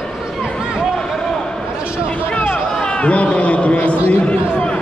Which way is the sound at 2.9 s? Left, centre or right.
Left.